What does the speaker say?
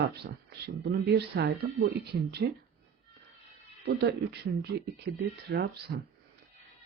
Trabzan. Şimdi bunu bir saydım. Bu ikinci. Bu da üçüncü ikili trabzan.